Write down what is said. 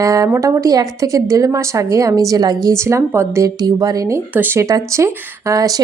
মোটামুটি 1 থেকে 1.5 মাস আগে আমি যে লাগিয়েছিলাম পদ্মের টিউবার এনে, তো সেটা।